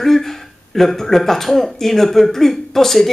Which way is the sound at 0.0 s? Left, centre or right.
Centre.